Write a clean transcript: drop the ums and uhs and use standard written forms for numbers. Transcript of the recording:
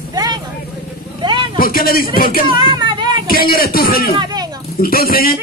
Venga, venga. ¿Por qué le dice? ¿Por qué? Ama, venga. ¿Quién eres tú, Señor? Ama, venga. Entonces,